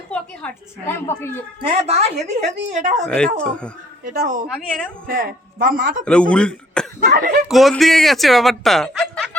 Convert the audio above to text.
হ্যাঁ বা heavy heavy, এটা হোক, এটা এই তো। হোক, এটা হোক। আমি এরকম। হ্যাঁ বা মা তো। আরে কোন দিকে গেছে ব্যাপারটা?